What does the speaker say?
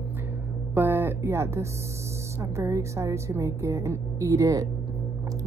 But yeah, this, I'm very excited to make it and eat it.